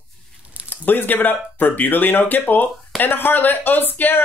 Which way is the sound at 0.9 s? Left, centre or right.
Left.